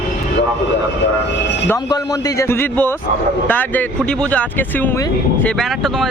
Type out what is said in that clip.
দমকল মন্ত্রী যে সুজিত বোস, তার যে খুঁটি পুজো আজকে শ্রীভূমি, সেই ব্যানারটা তোমাদের।